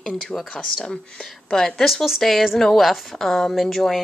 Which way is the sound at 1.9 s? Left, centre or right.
Centre.